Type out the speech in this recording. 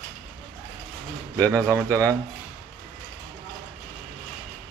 ಬೇರೆ ಸಮಾಚಾರ?